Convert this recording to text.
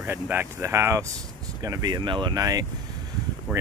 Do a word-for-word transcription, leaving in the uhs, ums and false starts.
We're heading back to the house. It's gonna be a mellow night. We're